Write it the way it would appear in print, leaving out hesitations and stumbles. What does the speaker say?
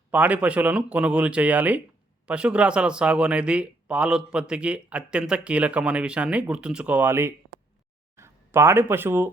పాడి పశువులను కొనుగోలు చేయాలి. పశుగ్రాసాల సాగు అనేది పాల ఉత్పత్తికి అత్యంత కీలకమనే విషయాన్ని గుర్తుంచుకోవాలి. పాడి పశువు.